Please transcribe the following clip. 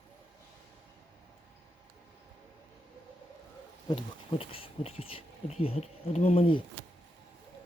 Hadi bak, hadi kızım, hadi geç. Hadi ye, hadi. Hadi mamanı ye.